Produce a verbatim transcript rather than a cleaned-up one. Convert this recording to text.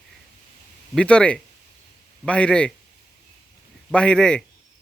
ভিতরে, বাহিরে, বাহিরে।